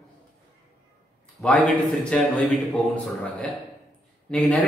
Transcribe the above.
வாய் விட்டு சிரிச்சா நோய் விட்டு போகும்னு சொல்றாங்க. இன்னைக்கு நிறைய